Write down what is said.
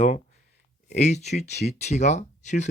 HGT가 실수.